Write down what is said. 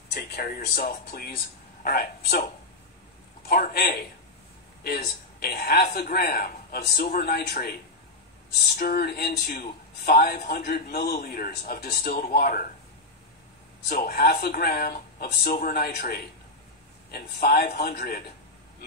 Take care of yourself, please. All right, so part A is a half a gram of silver nitrate stirred into 500 milliliters of distilled water. So half a gram of silver nitrate and 500